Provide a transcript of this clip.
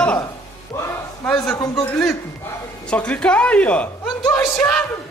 Mas é como que eu clico? Só clicar aí, ó. Eu não tô achando.